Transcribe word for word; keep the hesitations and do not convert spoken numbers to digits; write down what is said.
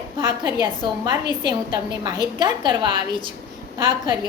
ભાખરિયા સોમવાર વિશે હું તમને માહિતગાર કરવા આવી છું. ભાખરિયો.